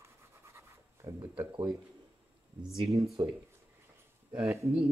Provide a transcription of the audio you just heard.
Как бы такой с зеленцой.